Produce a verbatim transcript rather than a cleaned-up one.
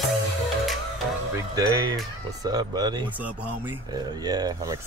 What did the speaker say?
There's Big Dave. What's up, buddy? What's up, homie? Yeah, yeah. I'm excited.